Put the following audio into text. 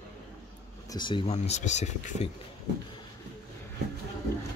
To see one specific thing.